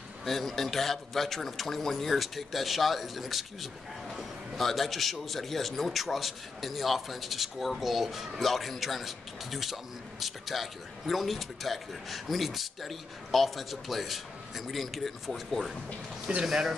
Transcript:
And to have a veteran of 21 years take that shot is inexcusable. That just shows that he has no trust in the offense to score a goal without him trying to do something spectacular. We don't need spectacular. We need steady offensive plays, and we didn't get it in the fourth quarter. Is it a matter of